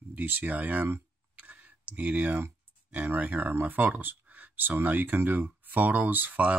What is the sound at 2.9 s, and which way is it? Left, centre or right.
Speech, right.